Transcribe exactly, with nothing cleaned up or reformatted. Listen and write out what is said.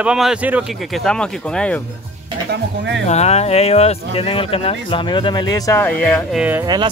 Vamos a decir, Kike, que estamos aquí con ellos. Ahí estamos con ellos. Ajá, ellos tienen el canal, los amigos de Melissa, y eh, es la